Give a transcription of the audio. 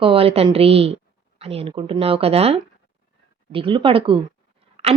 తండ్రి అని అనుకుంటున్నావు కదా. దిగులు పడకు.